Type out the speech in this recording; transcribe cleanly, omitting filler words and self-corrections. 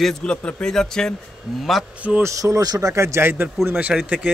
ড্রেসগুলো আপনারা পেয়ে যাচ্ছেন মাত্র 1600 টাকায় জাহিদ ভাইয়ের পূর্ণিমা শাড়ি থেকে।